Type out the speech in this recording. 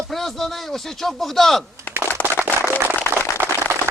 Признаний Осічок Богдан.